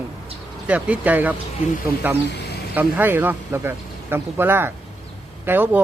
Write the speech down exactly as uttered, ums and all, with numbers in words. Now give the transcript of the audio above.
แซ่บติดใจครับกินส้มตำตำไทยเนาะแล้วก็ตำปูปลาร้า ไก่อบโอ่ง